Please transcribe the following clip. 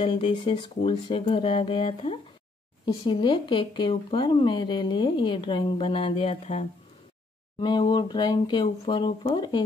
जल्दी से स्कूल से घर आ गया था, इसीलिए केक के ऊपर मेरे लिए ये ड्राइंग बना दिया था। मैं वो ड्राइंग के ऊपर ऊपर।